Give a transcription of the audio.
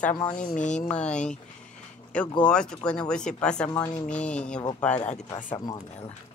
A mão em mim, mãe. Eu gosto quando você passa a mão em mim. Eu vou parar de passar a mão nela.